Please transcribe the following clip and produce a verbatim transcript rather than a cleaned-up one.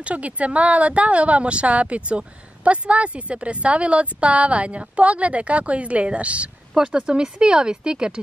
Čugice mala, daj ovamo šapicu. Pa sva si se presavila od spavanja. Pogledaj kako izgledaš. Pošto su mi svi ovi stikerčići